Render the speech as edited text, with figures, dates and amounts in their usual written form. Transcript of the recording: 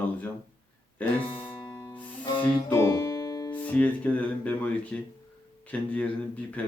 Alacağım. Es, Si, Do. Si'ye dikkat edelim. Bemol 2. Kendi yerini bir perde.